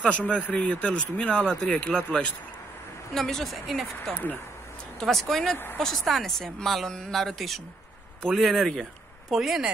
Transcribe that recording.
Χάσω μέχρι τέλος του μήνα άλλα 3 κιλά τουλάχιστον. Νομίζω είναι εφικτό. Ναι. Το βασικό είναι πώς αισθάνεσαι, μάλλον, να ρωτήσουμε. Πολλή ενέργεια. Πολλή ενέργεια.